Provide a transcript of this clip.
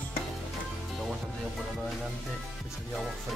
El agua saldría por acá adelante, que sería agua fría.